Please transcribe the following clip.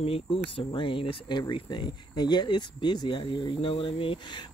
Ooh, it's the rain. It's everything. And yet it's busy out here. You know what I mean?